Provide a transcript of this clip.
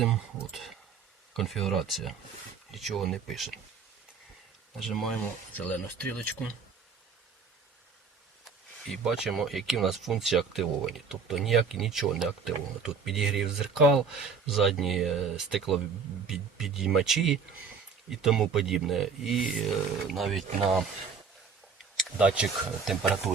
От конфігурація, нічого не пише. Нажимаємо зелену стрілочку і бачимо, які в нас функції активовані. Тобто ніяк нічого не активовано. Тут підігрів зеркал, задні стеклопідіймачі і тому подібне. І навіть на датчик температури.